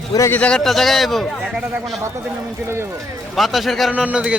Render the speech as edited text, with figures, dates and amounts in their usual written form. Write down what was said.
ওরা কি জায়গাটা জায়গায় আইবো? জায়গাটা দেখবো না, বাতাসের নামে চলে যাবো। বাতাসের কারণে অন্যদিকে।